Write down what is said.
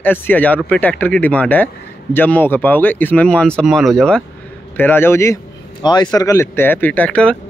80,000 रुपये ट्रैक्टर की डिमांड है, जब मौका पाओगे इसमें मान सम्मान हो जाएगा। फिर आ जाओ जी, आयसर का लेते हैं फिर ट्रैक्टर।